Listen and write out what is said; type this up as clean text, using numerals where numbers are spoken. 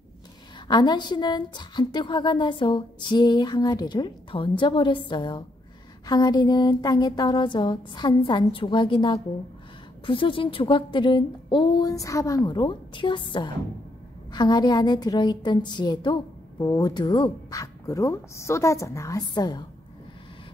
아난시는 잔뜩 화가 나서 지혜의 항아리를 던져버렸어요. 항아리는 땅에 떨어져 산산조각이 나고 부서진 조각들은 온 사방으로 튀었어요. 항아리 안에 들어있던 지혜도 모두 밖으로 쏟아져 나왔어요.